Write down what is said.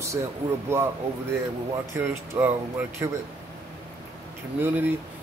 Saying Uda Block over there with Waukegan community.